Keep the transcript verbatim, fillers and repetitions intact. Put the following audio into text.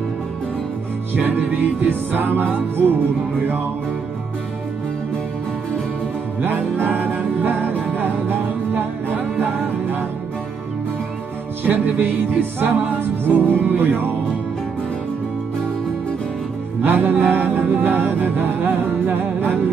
Kände vi tillsammans, hon och jag. La la la la la la la la la la. Kände vi tillsammans, hon och jag. La la la la la la la la la.